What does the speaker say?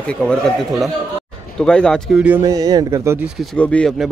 के कवर करते थोड़ा। तो गाइस आज की वीडियो में ये एंड करता हूँ। जिस किसी को भी अपने।